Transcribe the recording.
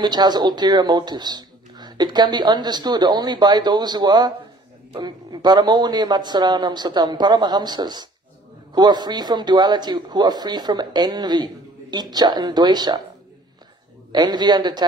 Which has ulterior motives. It can be understood only by those who are Paramoni Matsaranam Satam, Paramahamsas, who are free from duality, who are free from envy, icha and dvesha, envy and attachment.